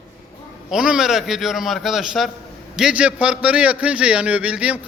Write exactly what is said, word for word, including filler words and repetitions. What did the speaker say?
Onu merak ediyorum arkadaşlar. Gece parkları yakınca yanıyor bildiğim.